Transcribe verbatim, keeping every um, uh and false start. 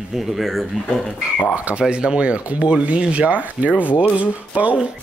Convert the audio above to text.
mundo, meu irmão. Ó, cafezinho da manhã com bolinho já, nervoso, pão.